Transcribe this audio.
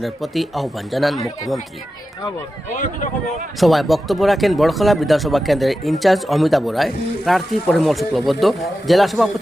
প্রতি আহ্বান জানান মুখ্যমন্ত্রী। সভায় বক্তব্য রাখেন বড়খলা বিধানসভা কেন্দ্রের ইনচার্জ অমিতাভ রায়, প্রার্থী পরিমল শুক্লবৈদ্য, জেলা সভাপতি।